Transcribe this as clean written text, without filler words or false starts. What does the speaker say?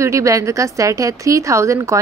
Beauty blender का set है 3000 coin.